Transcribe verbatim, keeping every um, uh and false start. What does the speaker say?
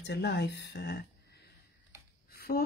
Live uh, voor.